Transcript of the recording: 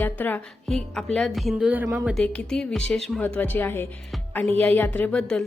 यात्रा ही आपल्या हिंदू धर्मामध्ये किती विशेष महत्त्वाची आहे आणि या यात्रेबद्दल.